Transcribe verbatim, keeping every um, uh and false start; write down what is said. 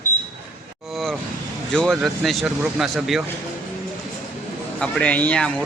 તો જુઓ રત્નેશ્વર ગ્રુપના સભ્યો, આપણે અહીંયા.